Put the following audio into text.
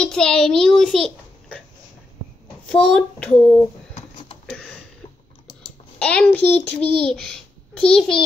Music, Photo, MP3, TC.